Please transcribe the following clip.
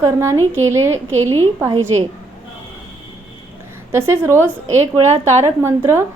केली पाहिजे. तसेच रोज एक वेळा तारक मंत्र.